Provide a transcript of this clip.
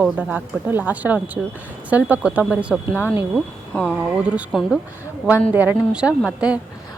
Powder ಹಾಕ್ಬಿಟ್ಟು ಲಾಸ್ಟಲ್ಲಿ ಒಂಚೂರು ಸ್ವಲ್ಪ ಕೊತ್ತಂಬರಿ ಸೊಪ್ಪನ್ನ ನೀವು ಉದುರಿಸ್ಕೊಂಡು 1-2 ನಿಮಿಷ ಮತ್ತು.